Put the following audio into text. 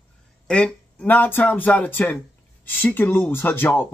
And 9 times out of 10, she can lose her job.